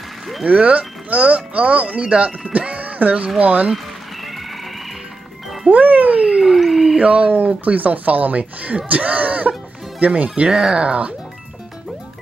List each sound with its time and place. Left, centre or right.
0.4 s speech: right
2.5 s music: right
3.3 s speech: right
5.7 s speech: right
6.1 s a sound: right
6.4 s a sound: centre
7.0 s speech: right
7.6 s speech: right
10.5 s speech: right